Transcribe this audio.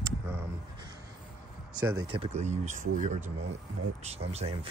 Said they typically use 4 yards of mulch, so I'm saying